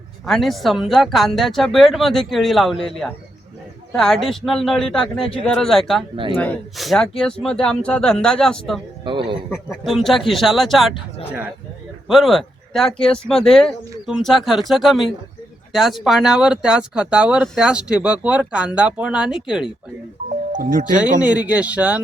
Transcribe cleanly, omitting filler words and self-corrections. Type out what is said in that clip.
आणि समजा कांद्याच्या बेडमध्ये केळी लावलेली आहे तर ॲडिशनल नळी टाकण्याची गरज आहे का? नाही. ह्या केसमध्ये आमचा धंदा जास्त, हो हो तुमच्या खिशाला चाट, बरोबर. त्या केसमध्ये तुमचा खर्च कमी, त्याच पाण्यावर, त्याच खतावर, त्याच ठिबकवर कांदा पण आणि केळी पण. जैन इरिगेशन.